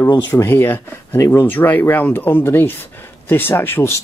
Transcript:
It runs from here and it runs right round underneath this actual.